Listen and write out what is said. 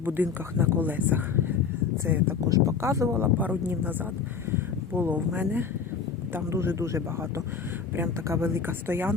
Будинках на колесах. Це я також показувала пару днів назад. Було в мене. Там дуже-дуже багато. Прям така велика стоянка.